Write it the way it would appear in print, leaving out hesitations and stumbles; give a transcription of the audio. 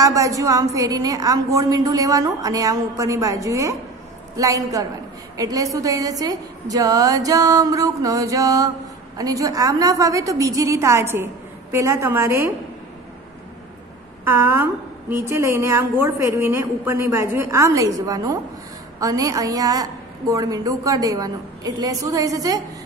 આ બાજુ આમ ફેરીને આમ ગોળ મીંડું લેવાનું અને આમ ઉપરની બાજુએ લાઈન કરવાની, એટલે શું થઈ જશે? જ જમરૂખનો જ. અને જો આમ ના ફાવે તો બીજી રીત આ છે. પહેલાં તમારે આમ નીચે લઈને આમ ગોળ ફેરવીને ઉપરની બાજુએ આમ લઈ જવાનું અને અહીંયા ગોળ મીંડું કરી દેવાનું, એટલે શું થઈ જશે?